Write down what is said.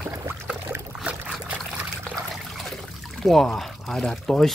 Wah, ada Toy.